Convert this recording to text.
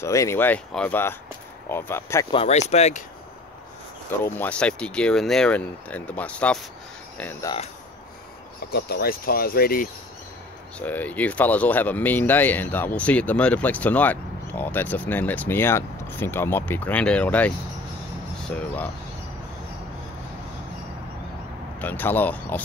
So anyway, I've packed my race bag, got all my safety gear in there and my stuff, and I've got the race tires ready. So you fellas all have a mean day, and we'll see you at the Motorplex tonight. Oh, that's if Nan lets me out. I think I might be grounded all day. So don't tell her. I'll